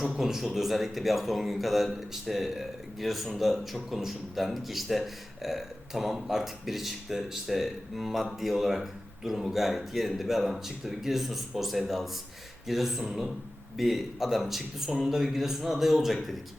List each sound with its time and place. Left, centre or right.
0.0 s speech: centre